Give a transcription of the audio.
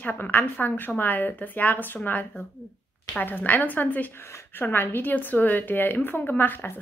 Ich habe am Anfang schon mal des Jahres schon mal, also 2021, schon mal ein Video zu der Impfung gemacht. Also